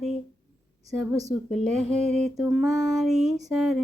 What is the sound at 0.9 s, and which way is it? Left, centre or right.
Speech, centre.